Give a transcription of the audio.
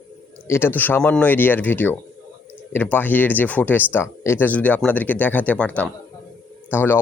এটা তো সামান্য এরিয়ার ভিডিও, এর বাহিরের যে ফুটেজটা এটা যদি আপনাদেরকে দেখাতে পারতাম তাহলে।